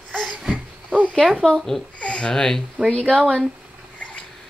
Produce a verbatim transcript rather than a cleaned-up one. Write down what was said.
Oh, careful. Oh, hi. Where you going?